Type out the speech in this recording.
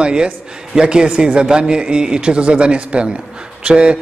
jest, jakie jest jej zadanie i czy to zadanie spełnia. Czy